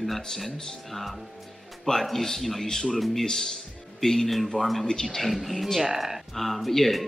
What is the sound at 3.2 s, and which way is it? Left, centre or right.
Speech, centre.